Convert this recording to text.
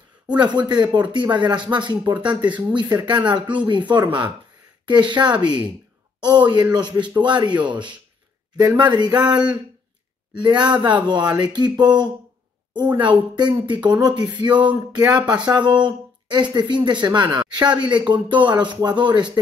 Una fuente deportiva de las más importantes muy cercana al club informa que Xavi hoy en los vestuarios del Madrigal le ha dado al equipo un auténtico notición que ha pasado este fin de semana. Xavi le contó a los jugadores.